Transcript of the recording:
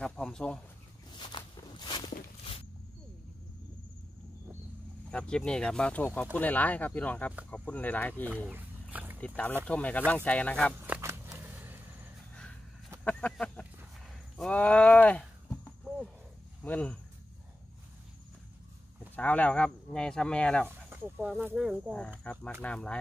ครับ พร้อมส่ง ครับ คลิปนี้ครับ บ่าวโทขอบคุณหลายๆ ครับพี่น้องครับ ขอบคุณหลายๆ ที่ติดตามรับชมให้กำลังใจนะครับ โอ้ย มึน เป็นสาวแล้วครับ ใหญ่ส่ำแม่แล้ว โอปอมักน้ำจ้า ครับ มักน้ำหลาย